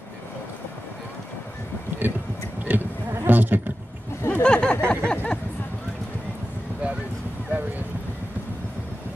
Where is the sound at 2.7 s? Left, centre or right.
Right.